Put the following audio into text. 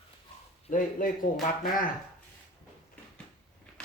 เลยโค้งวัดมา